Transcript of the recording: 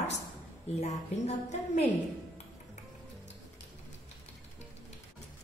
Lapping up the milk.